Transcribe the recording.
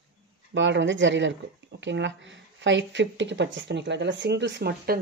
Border வந்து ஜரியில் இருக்கும். ஓகேங்களா? 550க்கு பர்ச்சேஸ் பண்ணிக்கலாம். இதெல்லாம் சிங்கிள்ஸ் மட்டும்.